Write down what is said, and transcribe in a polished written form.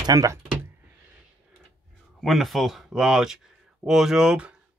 Wonderful large wardrobe.